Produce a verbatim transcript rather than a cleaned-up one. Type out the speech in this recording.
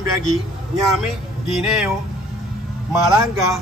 Aquí, ñame, guineo, malanga.